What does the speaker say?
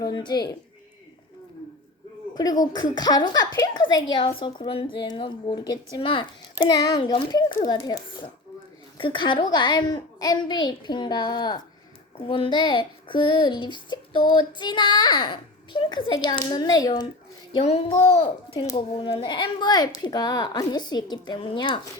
그런지 그리고 그 가루가 핑크색이어서 그런지는 모르겠지만 그냥 연핑크가 되었어. 그 가루가 MVP인가 그건데 그 립스틱도 진한 핑크색이었는데 연거된 거 보면 MVP가 아닐 수 있기 때문이야.